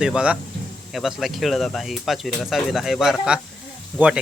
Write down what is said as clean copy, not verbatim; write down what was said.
बघा, हे बसला खेळत आता. हे पाचवीला का सहावीला आहे बारका गोट्या.